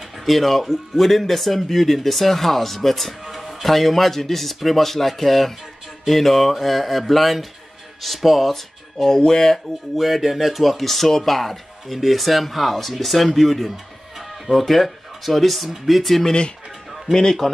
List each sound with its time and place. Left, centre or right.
0.2 s speech: centre
9.1 s speech: centre
9.9 s speech: centre